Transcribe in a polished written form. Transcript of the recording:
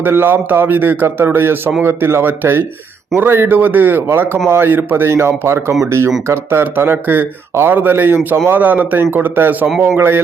போதெல்லாம் தாவீது கர்த்தருடைய சமூகத்தில் அவற்றை முறையிடுவது வழக்கமாயிருப்பதை நாம் பார்க்க முடியும். கர்த்தர் தனக்கு ஆறுதலையும் சமாதானத்தையும் கொடுத்த சம்பவங்களை.